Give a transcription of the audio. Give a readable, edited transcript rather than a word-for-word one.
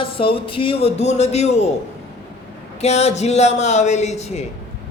સૌથી વધુ નદીઓ કયા જિલ્લામાં આવેલી છે?